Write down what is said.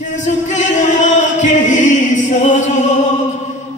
계속 그렇게 있어줘.